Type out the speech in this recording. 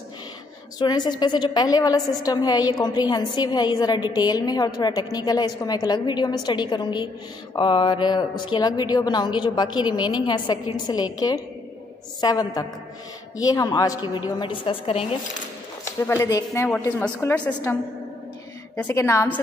Students, इसमें से जो पहले वाला सिस्टम है ये कॉम्प्रिहेंसिव है, ये ज़रा डिटेल में है और थोड़ा टेक्निकल है। इसको मैं एक अलग वीडियो में स्टडी करूँगी और उसकी अलग वीडियो बनाऊँगी। जो बाकी रिमेनिंग है सेकंड से लेके 7 तक, ये हम आज की वीडियो में डिस्कस करेंगे। इस पर पहले देखते हैं what is muscular system. जैसे कि नाम से